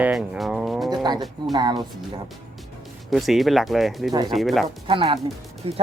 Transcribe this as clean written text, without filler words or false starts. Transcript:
งอ๋อ มันจะต่างจากปูนาเราสีนะครับ คือสีเป็นหลักเลยนี่ดู ใช่ครับ สีเป็นหลัก ขนาดนี่คือ